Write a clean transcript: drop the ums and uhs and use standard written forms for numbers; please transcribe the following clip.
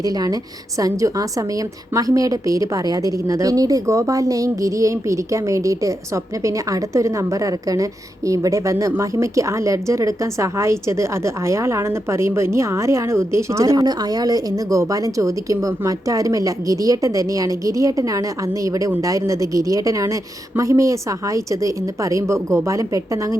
പേരിലാണ് സഞ്ജു ആ സമയം മഹിമയുടെ പേര് പറയാതിരിക്കുന്നത്. പിന്നീട് ഗോപാലിനെയും ഗിരിയെയും പിരിക്കാൻ വേണ്ടിയിട്ട് സ്വപ്ന പിന്നെ അടുത്തൊരു നമ്പർ ഇറക്കാണ്. ഇവിടെ വന്ന് മഹിമയ്ക്ക് ആ ലെഡ്ജർ എടുക്കാൻ സഹായിച്ചത് അത് അയാളാണെന്ന് പറയുമ്പോൾ ഇനി ആരെയാണ് ഉദ്ദേശിച്ചത്, ആരാണ് അയാൾ എന്ന് ഗോപാലൻ ചോദിക്കുമ്പോൾ മറ്റാരുമല്ല, ഗിരിയേട്ടൻ തന്നെയാണ്. ഗിരിയേട്ടനാണ് അന്ന് ഇവിടെ ഉണ്ടായിരുന്നത്, ഗിരിയേട്ടനാണ് മഹിമയെ സഹായിച്ചത് എന്ന് പറയുമ്പോൾ ഗോപാലൻ പെട്ടെന്ന് അങ്ങ്